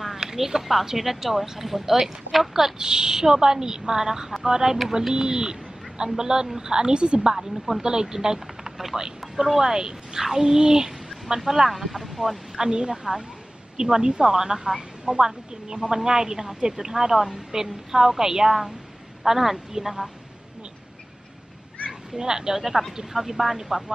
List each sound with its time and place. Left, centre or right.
0.0 s a woman's voice: centre
2.8 s a woman's voice: centre
7.3 s speech: centre
7.8 s a woman's voice: centre
12.5 s a woman's voice: centre
22.1 s a woman's voice: centre